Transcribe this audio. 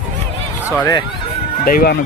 So ಅದೇ. ದೈವಾನು.